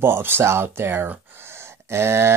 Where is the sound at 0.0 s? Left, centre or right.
Right.